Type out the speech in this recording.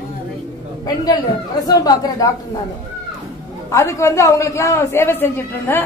பெண்கள் பிரசவம் பார்க்குற டாக்டர் நான். அதுக்கு வந்து அவங்களுக்கெல்லாம் சேவை செஞ்சுட்டு இருந்தேன்.